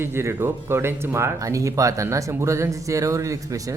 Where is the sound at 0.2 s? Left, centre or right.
Right.